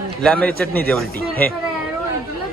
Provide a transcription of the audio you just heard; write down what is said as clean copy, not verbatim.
ला मेरी चटनी दे उल्टी है।